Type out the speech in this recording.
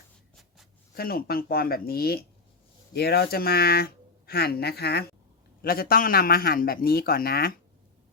ขนมปังปอนแบบนี้ เดี๋ยวเราจะมาหั่นนะคะ เราจะต้องนำมาหั่นแบบนี้ก่อนนะ